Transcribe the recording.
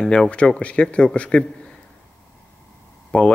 Ne aukščiau kažkiek, tai jau kažkaip.